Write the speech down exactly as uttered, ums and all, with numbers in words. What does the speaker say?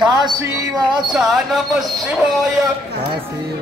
కాశీవాస నమ శివాయ. కాశీ.